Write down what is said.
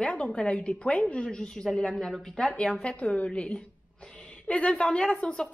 Donc elle a eu des points. Je suis allée l'amener à l'hôpital et en fait les infirmières elles sont sorties.